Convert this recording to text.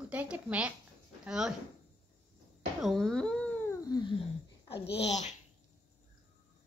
Té chết mẹ. Trời ơi. Oh yeah.